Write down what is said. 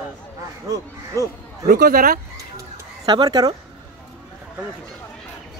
रुको जरा, सबर करो।